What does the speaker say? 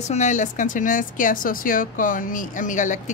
Es una de las canciones que asocio con mi amiga.